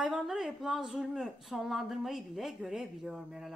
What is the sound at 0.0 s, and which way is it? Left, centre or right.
A woman's voice, centre.